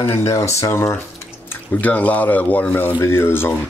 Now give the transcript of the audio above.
Winding down summer. We've done a lot of watermelon videos on